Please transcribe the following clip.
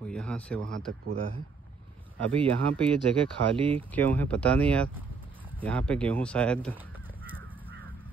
यहाँ से वहाँ तक पूरा है। अभी यहाँ पे ये जगह खाली क्यों है पता नहीं यार। यहाँ पे गेहूँ शायद।